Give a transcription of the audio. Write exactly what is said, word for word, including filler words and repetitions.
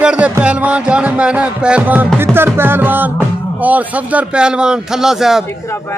दे पहलवान जाने मैंने पहलवान तितर पहलवान और सफदर पहलवान थल्ला साहब।